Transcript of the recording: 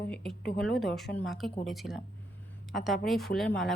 একটু হলেও দর্শন মাকে করেছিলাম। আর তারপরে এই ফুলের মালা।